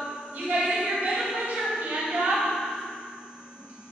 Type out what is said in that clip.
You guys, if you're gonna put your hand up,